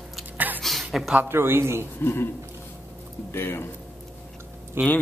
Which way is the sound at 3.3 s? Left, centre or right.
Left.